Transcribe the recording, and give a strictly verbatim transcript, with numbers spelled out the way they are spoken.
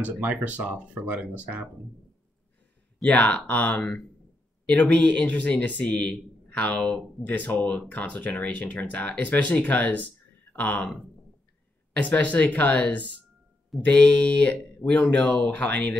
At Microsoft for letting this happen. Yeah, um, it'll be interesting to see how this whole console generation turns out, especially 'cause, um, especially 'cause they we don't know how any of